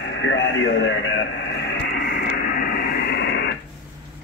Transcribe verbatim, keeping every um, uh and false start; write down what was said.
Your audio there, Matt.